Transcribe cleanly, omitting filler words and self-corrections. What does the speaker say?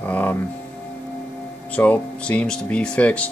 So seems to be fixed.